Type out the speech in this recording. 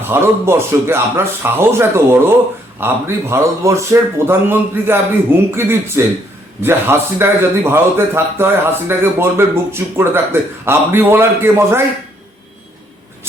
ভারতবর্ষকে আপনার সাহস এত বড়, আপনি ভারতবর্ষের প্রধানমন্ত্রীকে আপনি হুমকি দিচ্ছেন যে হাসিনা যদি ভারতে থাকতে হয় হাসিনাকে বলবেন মুখ চুপ করে থাকতে। আপনি বলার কে মশাই?